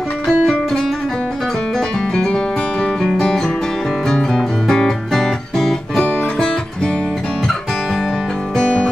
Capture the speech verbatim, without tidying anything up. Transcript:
(no speech)